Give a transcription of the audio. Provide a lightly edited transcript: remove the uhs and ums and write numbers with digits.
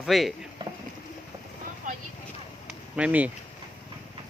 เฟ่ ไม่มี